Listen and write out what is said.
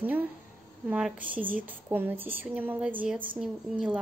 Марк сидит в комнате сегодня, молодец, не.